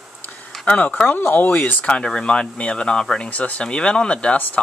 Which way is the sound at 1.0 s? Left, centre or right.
Left.